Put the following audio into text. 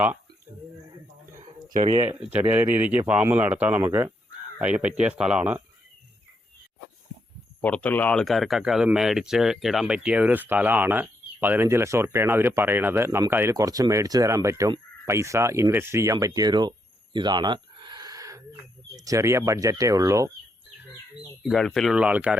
ചെറിയ ചെറിയ രീതിക്ക് ഫാം നടത്താം നമുക്ക്. അതിന് പറ്റിയ സ്ഥലമാണ്. പുറത്തുള്ള ആൾക്കാർക്കൊക്കെ അത് മേടിച്ച് ഇടാൻ പറ്റിയ ഒരു സ്ഥലമാണ്. 15 ലക്ഷം ഉറുപ്പ്യാണ് അവർ പറയണത്. നമുക്കതിൽ കുറച്ച് മേടിച്ച് തരാൻ പറ്റും. പൈസ ഇൻവെസ്റ്റ് ചെയ്യാൻ പറ്റിയൊരു ഇതാണ്. ചെറിയ ബഡ്ജറ്റേ ഉള്ളൂ. ഗൾഫിലുള്ള ആൾക്കാർ.